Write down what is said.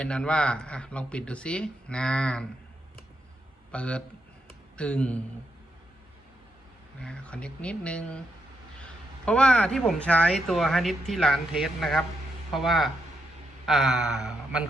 เป็นนั้นว่า อ่ะ ลองปิดดูซินาน เปิด ตึง นะ connect นิดนึง เพราะว่าที่ผมใช้ตัวฮาร์ดดิสก์ที่ร้าน test นะครับ เพราะว่า มัน